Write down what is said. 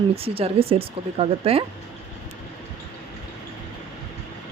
Mixie ಜಾರ್ಗೆ ಸೇರಿಸ್ಕೋಬೇಕಾಗತ್ತೆ.